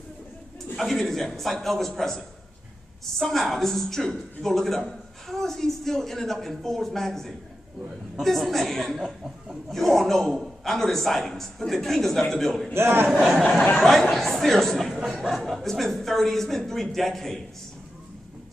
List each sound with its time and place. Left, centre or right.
0.7 s a man's voice: centre
9.0 s speech: centre
9.7 s a man's voice: centre
12.7 s a man's voice: right
13.7 s a man's voice: centre
15.0 s speech: centre